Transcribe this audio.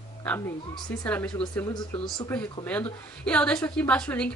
Amei, gente. Sinceramente, eu gostei muito dos produtos, super recomendo. E eu deixo aqui embaixo o link.